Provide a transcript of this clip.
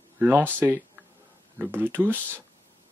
Lancer le Bluetooth.